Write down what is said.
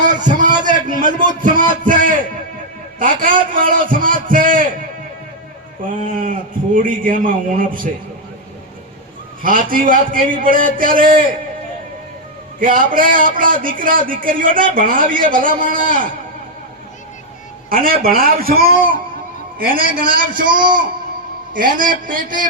સમાજ એક મજબૂત સમાજ છે, તાકાત વાળો સમાજ છે, પણ થોડીક એમાં ઉણપ છે. સાચી વાત કેવી પડે અત્યારે કે આપણે આપણા દીકરા દીકરીઓને ભણાવીએ ભલા માણા, અને ભણાવશું એને ગણાવશું, એને પેટે.